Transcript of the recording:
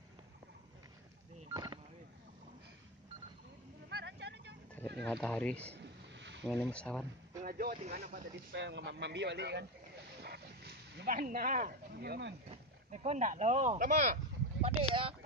Terik matahari menembus awan. Sengajo tinggal apa tadi supaya mambiak balik kan. Di mana? Beko ndak lo. Lama. Padek ya.